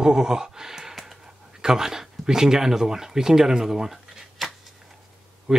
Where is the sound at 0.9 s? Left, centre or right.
Centre.